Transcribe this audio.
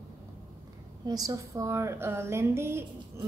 Okay, so for lengthy